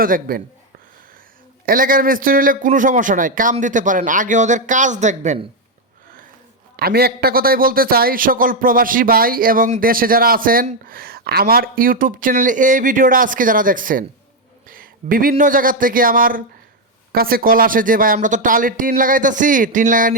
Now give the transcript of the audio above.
দেখবেন। এলাকার মিস্ত্রি হলে কোনো সমস্যা নাই, কাম দিতে পারেন, আগে ওদের কাজ দেখবেন। আমি একটা কথাই বলতে চাই, সকল প্রবাসী ভাই এবং দেশে যারা আছেন, আমার ইউটিউব চ্যানেলে এই ভিডিওটা আজকে যারা দেখছেন, বিভিন্ন জায়গা থেকে আমার কাছে কল আসে যে ভাই আমরা তো টালি টিন লাগাইতেছি, টিন লাগাই।